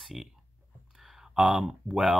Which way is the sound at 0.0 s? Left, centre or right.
Centre.